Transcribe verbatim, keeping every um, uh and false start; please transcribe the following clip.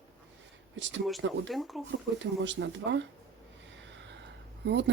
Бачите, можна один круг робити, можна два. Ну, от.